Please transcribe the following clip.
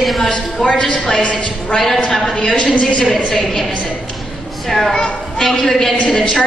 The most gorgeous place. It's right on top of the Oceans exhibit, so you can't miss it. So thank you again to the church.